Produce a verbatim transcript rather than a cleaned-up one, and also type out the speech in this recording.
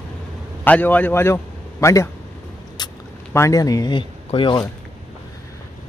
आ जाओ आ जाओ आ जाओ। पांड्या पांड्या नहीं है, कोई और है।